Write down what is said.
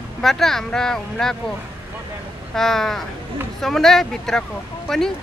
बाट हाम्रा हुम्लाको समुदायभित्रको पनि।